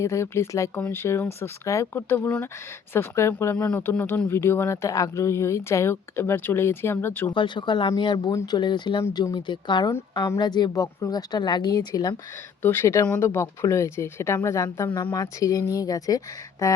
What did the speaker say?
থাকে please like, comment, share এবং subscribe করতে ভুলো না। সাবস্ক্রাইব করলে আমরা নতুন নতুন ভিডিও বানাতে আগ্রহী হই। যাই হোক, এবার চলে গেছি আমরা সকাল সকাল আমি আর বোন চলে গেছিলাম জমিতে, কারণ আমরা যে বকফুল গাছটা লাগিয়েছিলাম তো সেটার মধ্যে বকফুল হয়েছে, সেটা আমরা জানতাম না, মা ছিঁড়ে নিয়ে গেছে। তাই।